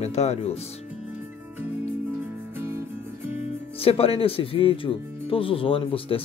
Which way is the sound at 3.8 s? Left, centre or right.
Left.